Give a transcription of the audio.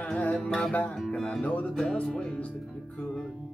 My back, and I know that there's ways that you could.